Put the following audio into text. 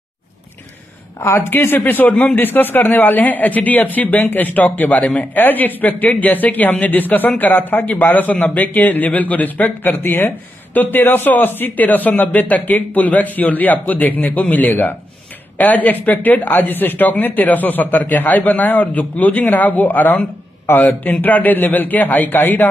आज के इस एपिसोड में हम डिस्कस करने वाले हैं HDFC bank stock के बारे में। एज एक्सपेक्टेड, जैसे कि हमने डिस्कशन करा था कि 1290 के लेवल को रिस्पेक्ट करती है तो 1380 1390 तक के एक pull back surely आपको देखने को मिलेगा। एज एक्सपेक्टेड आज इस स्टॉक ने 1370 के हाई बनाए और जो क्लोजिंग रहा वो around intraday level के हाई का ही रहा।